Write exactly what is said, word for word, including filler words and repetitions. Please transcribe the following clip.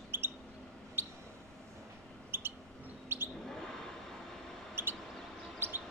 (no speech)